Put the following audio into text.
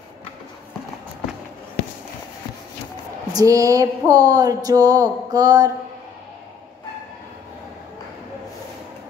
J for joker.